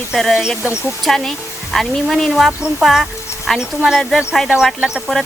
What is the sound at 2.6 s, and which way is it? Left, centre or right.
Speech, centre.